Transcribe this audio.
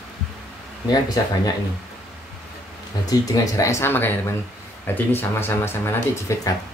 Ini kan bisa banyak ini. Jadi dengan jarak yang sama kan ya teman. Jadi ini sama-sama sama, nanti di fade cut.